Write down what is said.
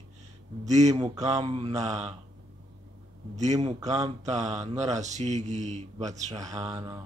دې مقام ته نه رسیږي بادشاهان.